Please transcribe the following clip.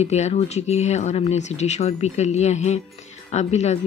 तैयार हो चुकी है और हमने इसे डिश आउट भी कर लिया है। आप भी लाज़मी।